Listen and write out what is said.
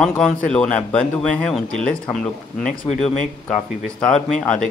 कौन कौन से लोन ऐप बंद हुए हैं उनकी लिस्ट हम लोग नेक्स्ट वीडियो में काफ़ी विस्तार में आधे।